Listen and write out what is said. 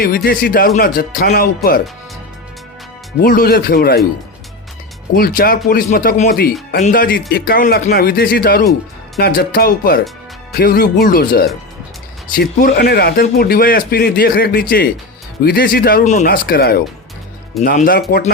વિદેશી દારૂના જથ્થાના ઉપર બુલડોઝર ફેરવાયું. કુલ ચાર પોલીસ મથકોમાંથી અંદાજિત 51 લાખના વિદેશી દારૂના જથ્થા ઉપર ફેરવ્યું બુલડોઝર. સિદ્ધપુર અને રાધનપુર ડીવાયએસપીની દેખરેખ નીચે વિદેશી દારૂનો નાશ કરાયો. નામદાર કોર્ટના.